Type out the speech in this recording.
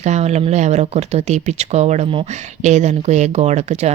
కాలంలో ఎవరొకరితో తీపిచ్చుకోవడము, లేదనుకో ఏ గోడకు.